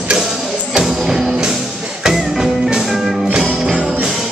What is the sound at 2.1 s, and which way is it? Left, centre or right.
Music, centre.